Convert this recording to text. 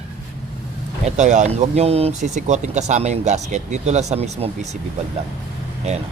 Ito yon, huwag nyong sisikutin kasama yung gasket. Dito lang sa mismong PCV valve lang. Ayan.